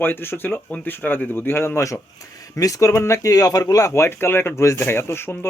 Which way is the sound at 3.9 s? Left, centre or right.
Left.